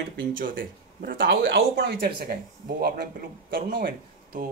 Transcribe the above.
75, બરાબર? તો આવું પણ વિચારી શકાય. બહુ આપણે પેલું કરવું ન હોય ને તો.